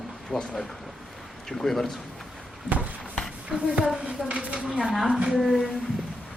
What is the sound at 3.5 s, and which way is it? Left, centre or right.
Speech, centre.